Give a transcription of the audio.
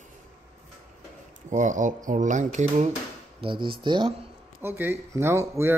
Or our LAN cable that is there. Okay, now we are